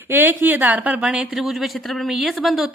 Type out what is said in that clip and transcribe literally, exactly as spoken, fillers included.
एक ही आधार पर बने त्रिभुज में क्षेत्रफल में ये संबंध होता।